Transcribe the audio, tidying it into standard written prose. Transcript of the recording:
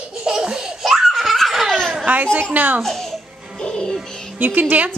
Isaac, no. You can dance.